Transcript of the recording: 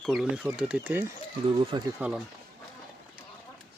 Colony পদ্ধতিতে ঘুঘু পাখি পালন।